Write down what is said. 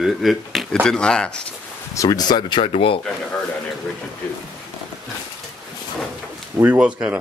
It didn't last. So we decided to try DeWalt. Kind of hard on that Richard too. We was kind of